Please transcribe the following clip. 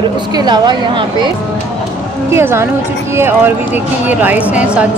उसके अलावा यहाँ पे की अजान हो चुकी है और भी देखिए ये राइस हैं, साथ।